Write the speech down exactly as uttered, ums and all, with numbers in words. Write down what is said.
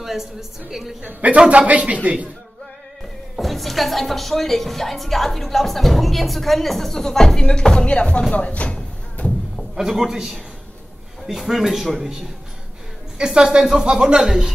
Weißt, du bist zugänglicher. Bitte unterbrich mich nicht! Du fühlst dich ganz einfach schuldig und die einzige Art, wie du glaubst, damit umgehen zu können, ist, dass du so weit wie möglich von mir davonläufst. Also gut, ich, ich fühle mich schuldig. Ist das denn so verwunderlich?